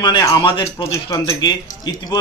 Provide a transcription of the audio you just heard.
মানে আমাদের প্রতিষ্ঠান থেকে ইতিপূর্বে।